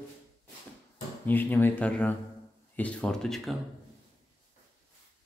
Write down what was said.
Нижнего этажа есть форточка.